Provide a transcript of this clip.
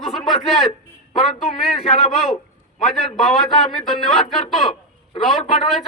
घुसून बसले आहेत. परंतु मी शाना भाऊ, माझ्या भावाचा मी धन्यवाद करतो. राहुल पाटोळे.